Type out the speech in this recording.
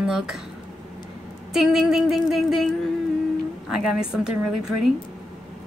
Look. Ding, ding, ding, ding, ding, ding. I got me something really pretty.